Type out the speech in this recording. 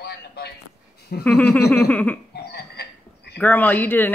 Grandma, you did an